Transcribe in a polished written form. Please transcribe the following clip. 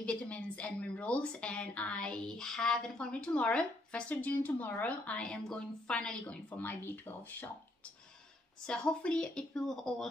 Vitamins and minerals, and I have an appointment tomorrow, 1st of June tomorrow. I am finally going for my B12 shot. So hopefully it will all